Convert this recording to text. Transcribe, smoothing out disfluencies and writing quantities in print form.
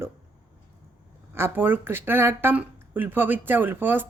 അപ്പോൾ കൃഷ്ണനാട്ടം ഉത്ഭവിച്ച ഉത്ഭവ.